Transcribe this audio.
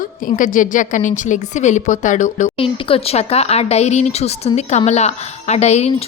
ఇంకా జడ్జి అక్కడి నుంచి లెగిసి వెళ్ళిపోతాడు. ఇంటికి వచ్చాక ఆ డైరీని చూస్తుంది కమల. ఆ డైరీని.